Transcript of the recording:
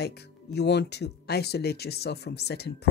Like you want to isolate yourself from certain